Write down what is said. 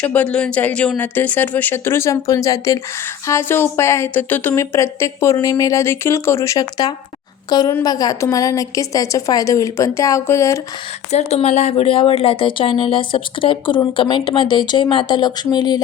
बदलून जाईल, जीवनातील सर्व शत्रू संपून जातील. हा जो उपाय आहे तर तो तुम्ही प्रत्येक पौर्णिमेला देखील करू शकता. करून बघा, तुम्हाला नक्कीच त्याचा फायदा होईल. पण त्या अगोदर जर तुम्हाला हा व्हिडिओ आवडला तर चॅनलला सबस्क्राईब करून कमेंटमध्ये जय माता लक्ष्मी लिहिला.